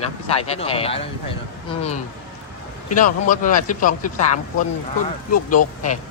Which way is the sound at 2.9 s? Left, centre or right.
Left.